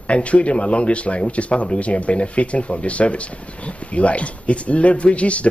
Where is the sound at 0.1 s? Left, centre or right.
Left.